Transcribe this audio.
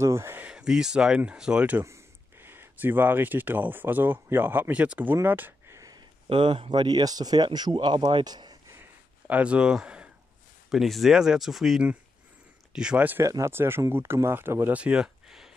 Also wie es sein sollte. Sie war richtig drauf. Also ja, hat mich jetzt gewundert, war die erste Fährtenschuharbeit. Also bin ich sehr, sehr zufrieden. Die Schweißfährten hat sie ja schon gut gemacht, aber das hier.